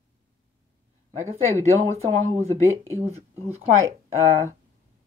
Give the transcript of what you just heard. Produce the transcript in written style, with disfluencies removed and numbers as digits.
Like I said, we're dealing with someone who's quite